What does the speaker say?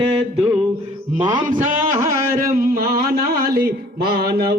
మాంసాహారం మానాలి మానవ.